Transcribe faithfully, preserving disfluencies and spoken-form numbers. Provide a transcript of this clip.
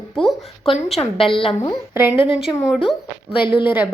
ఉప్పు, కొంచెం బెల్లము, రెండు నుంచి మూడు వెల్లుల్లి రెబ్బ.